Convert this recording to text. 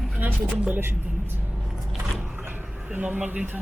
İnternet buldum, beleş internet. Normalde internet.